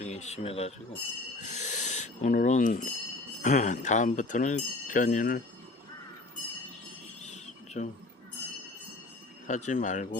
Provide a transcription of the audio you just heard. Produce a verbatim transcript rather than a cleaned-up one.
심해가지고 오늘은 다음부터는 견인을 좀 하지 말고.